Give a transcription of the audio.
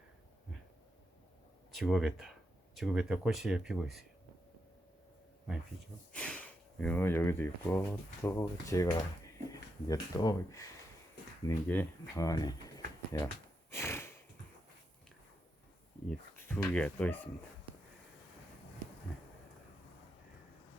지구베타 꽃이 피고 있어요. 많이 피죠. 그리고 여기도 있고, 또 제가 이제 또 있는 게 방 안에 이 두 개가 또 있습니다.